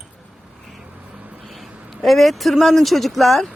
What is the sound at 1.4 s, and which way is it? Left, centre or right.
Speech, centre.